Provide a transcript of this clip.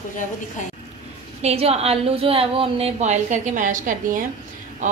जो है वो दिखाएं। नहीं, जो आलू जो है वो हमने बॉयल करके मैश कर दिए हैं।